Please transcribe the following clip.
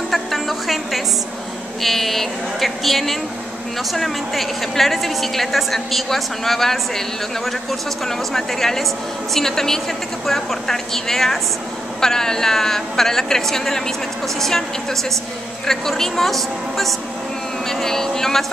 Contactando gentes que tienen no solamente ejemplares de bicicletas antiguas o nuevas, los nuevos recursos con nuevos materiales, sino también gente que pueda aportar ideas para la creación de la misma exposición. Entonces recurrimos, pues, lo más